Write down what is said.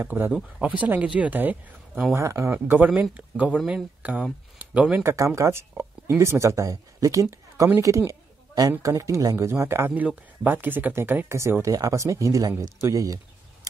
आपको बता दूं, ऑफिशियल लैंग्वेज ये होता है, वहाँ गवर्नमेंट का कामकाज इंग्लिश में चलता है, लेकिन communicating and connecting language, वहाँ के आदमी लोग बात कैसे करते हैं, कनेक्ट कैसे होते हैं आपस में, हिंदी लैंग्वेज। तो यही है।